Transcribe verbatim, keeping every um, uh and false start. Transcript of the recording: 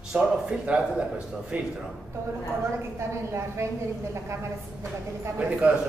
Sono filtrate da questo filtro. Todos los colores que están en la rendering de la cámara, de la telecámara. Quindi cosa?